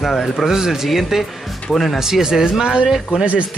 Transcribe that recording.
Nada, el proceso es el siguiente. Ponen así ese desmadre con ese